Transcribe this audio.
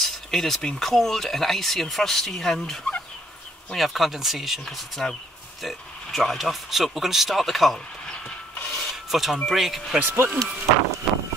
It has been cold and icy and frosty, and we have condensation because it's now dried off. So we're going to start the car up. Foot on brake, press button.